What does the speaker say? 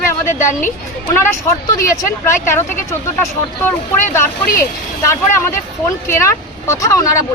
আমাদের দেননি। ওনারা শর্ত দিয়েছেন, প্রায় 13 থেকে 14টা শর্তর উপরে দাঁড় করিয়ে তারপরে আমাদের ফোন কেনার কথা ওনারা।